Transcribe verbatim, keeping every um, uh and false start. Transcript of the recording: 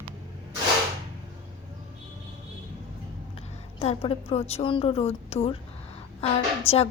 তারপরে প্রচণ্ড রোদ্দুর আর যা।